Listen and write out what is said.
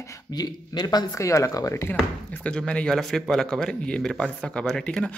ये मेरे पास इसका ये वाला कवर है, ठीक है ना, इसका जो मैंने ये वाला फ्लिप वाला कवर है, ये मेरे पास इसका कवर है, ठीक है ना।